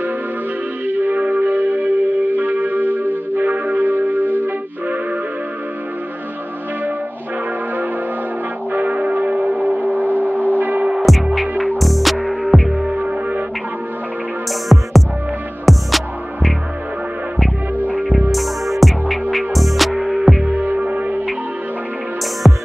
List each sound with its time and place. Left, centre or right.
0.8 s music: right
8.7 s music: right
10.0 s singing bowl: left
10.6 s music: right
11.1 s music: centre
12.9 s music: right
14.7 s music: centre
18.3 s music: centre
20.4 s music: right
22.4 s music: centre